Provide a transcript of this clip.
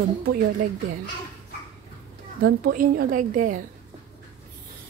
Don't put your leg there. Don't put in your leg there.